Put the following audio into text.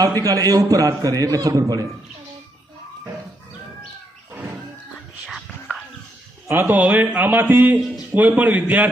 આવતીકાલે એ ઉપર હાથ કરે એટલે ખબર પડે. હા, તો હવે આમાંથી કોઈ પણ વિદ્યાર્થી.